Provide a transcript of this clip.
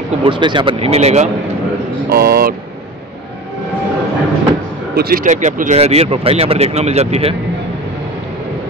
आपको boot space यहाँ पर नहीं मिलेगा। और कुछ इस टाइप की आपको जो है रियर प्रोफाइल यहाँ पर देखने को मिल जाती है।